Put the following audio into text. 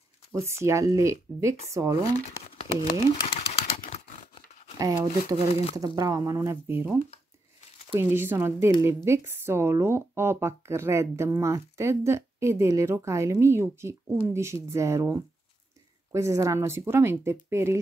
Ossia le Vexolo e ho detto che ero diventata brava, ma non è vero. Quindi ci sono delle Vexolo Opaque Red Matted e delle Rocaille Miyuki 11.0. Queste saranno sicuramente per il